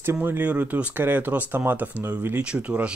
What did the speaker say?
Стимулирует и ускоряет рост томатов, но и увеличивает урожай.